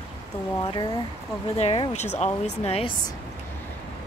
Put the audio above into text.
The water over there, which is always nice.